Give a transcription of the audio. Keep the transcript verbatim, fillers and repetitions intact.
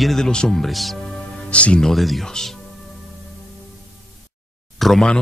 Viene de los hombres, sino de Dios. Romanos.